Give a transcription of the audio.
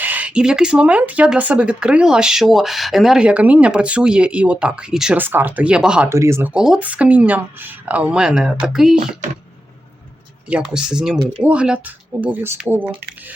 І в якийсь момент я для себе відкрила, що енергія каміння працює і отак, і через карти. Є багато різних колод з камінням. У мене такий. Якось зніму огляд обов'язково.